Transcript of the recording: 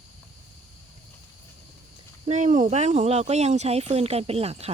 ในหมู่บ้านของเราก็ยังใช้ฟืนกันเป็นหลักค่ะ